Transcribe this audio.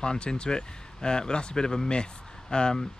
Plant into it, but that's a bit of a myth.